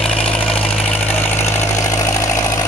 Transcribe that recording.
(no speech)